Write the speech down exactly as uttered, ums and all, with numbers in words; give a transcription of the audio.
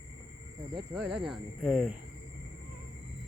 เออเด็ดเลยแล้วเนี่ยนี่ เออ